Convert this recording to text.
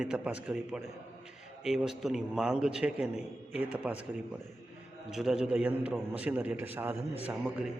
તપાસ કરવી પડે. એ વસ્તુની માંગ છે કે નહીં એ તપાસ કરવી પડે. જુદા જુદા યંત્રો, મશીનરી એટલે સાધન સામગ્રી.